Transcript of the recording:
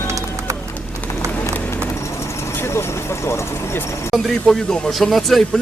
Вообще должен быть фотограф. Тут есть какие Андрій повідомив, що на цей